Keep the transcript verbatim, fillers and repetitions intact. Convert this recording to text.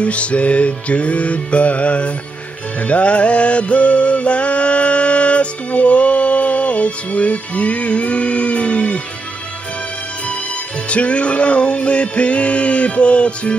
Said goodbye, and I had the last waltz with you. Two lonely people, two.